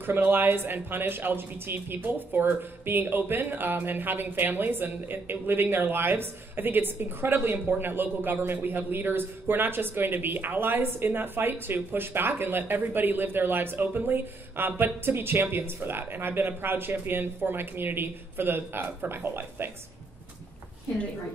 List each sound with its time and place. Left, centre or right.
0.0 s speech: right